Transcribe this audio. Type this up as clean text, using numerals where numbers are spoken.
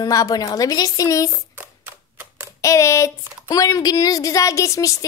Abone olabilirsiniz. Evet. Umarım gününüz güzel geçmiştir.